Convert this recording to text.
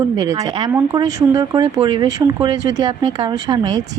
বেড়ে যায়। এমন করে সুন্দর করে পরিবেশন করে যদি আপনি কারোর সামনে।